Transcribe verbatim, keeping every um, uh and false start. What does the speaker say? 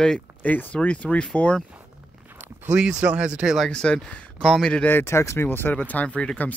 Eight eight three three four. Please don't hesitate. Like I said, call me today, text me. We'll set up a time for you to come.